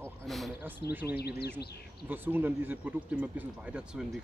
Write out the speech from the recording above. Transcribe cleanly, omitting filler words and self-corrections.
Auch einer meiner ersten Mischungen gewesen und versuchen dann diese Produkte immer ein bisschen weiterzuentwickeln.